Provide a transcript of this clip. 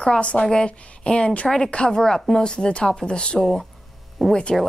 Cross-legged and try to cover up most of the top of the stool with your